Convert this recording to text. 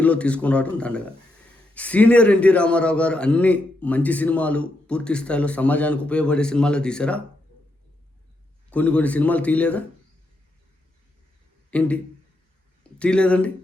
తీసుకుని రావడం దండగా. సీనియర్ ఎన్టీ రామారావు గారు అన్ని మంచి సినిమాలు పూర్తి స్థాయిలో సమాజానికి ఉపయోగపడే సినిమాలు తీశారా? కొన్ని కొన్ని సినిమాలు తీయలేదా ఏంటి? తీయలేదండి.